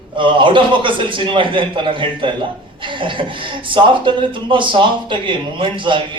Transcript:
Out of focus ಅಲ್ಲಿ cinema ಇದೆ ಅಂತ ನಾನು ಹೇಳ್ತಾ ಇಲ್ಲ. ಸಾಫ್ಟ್ ಅಂದ್ರೆ ತುಂಬಾ ಸಾಫ್ಟ್ ಆಗಿ ಮೂಮೆಂಟ್ಸ್ ಆಗಲಿ.